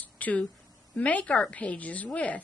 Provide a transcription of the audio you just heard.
to make art pages with.